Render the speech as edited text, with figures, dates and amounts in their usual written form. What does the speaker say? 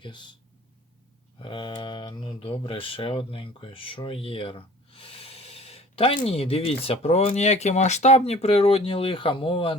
Ну, добре, ще одненько. Що Єра? Та ні, дивіться, про ніякі масштабні природні лиха мова.